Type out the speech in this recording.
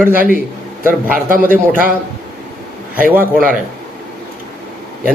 झाली तर भारतामध्ये मोठा हैवाक होणार आहे.